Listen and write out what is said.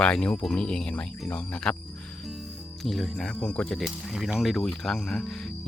ลายนิ้วผมนี่เองเห็นไหมพี่น้องนะครับ นี่เลยนะผมก็จะเด็ดให้พี่น้องได้ดูอีกครั้งนะ